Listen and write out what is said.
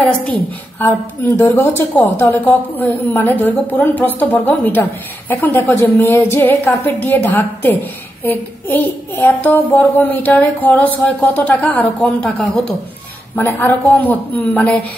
-3, আর দৈর্ঘ্য হচ্ছে ক, তাহলে ক মানে দৈর্ঘ্য পূরণ প্রস্থ বর্গ মিটার। এখন দেখো যে মেঝে কার্পেট দিয়ে ঢাকতে এই এত বর্গ মিটারে খরচ হয় কত টাকা, আরো কম টাকা হতো, মানে আরো কম মানে।